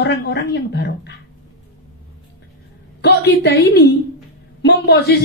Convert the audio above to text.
Orang-orang yang barokah. Kok kita ini memposisikan